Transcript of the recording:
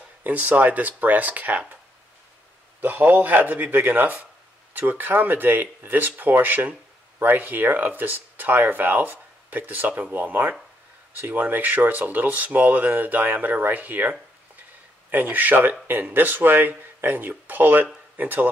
inside this brass cap. The hole had to be big enough to accommodate this portion right here of this tire valve. Picked this up in Walmart. So you want to make sure it's a little smaller than the diameter right here. And you shove it in this way and you pull it until